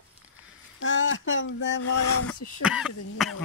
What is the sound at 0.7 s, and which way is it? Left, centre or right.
Speech, left.